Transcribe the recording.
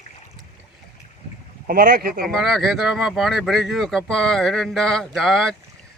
અમારા ખેતરમાં પાણી ભરી ગયું, કપા, એરંડા, જાત.